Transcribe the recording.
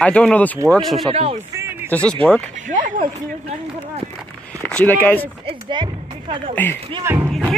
I don't know this works or something. Does this work? Yeah, it works. I can put it on. See that, guys? It's dead because of.